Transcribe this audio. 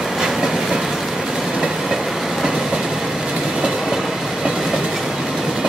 (no speech)